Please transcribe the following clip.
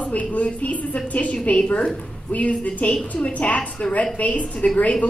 We glued pieces of tissue paper. We used the tape to attach the red base to the gray balloon.